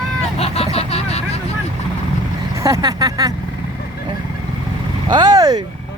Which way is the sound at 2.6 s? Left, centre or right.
Centre.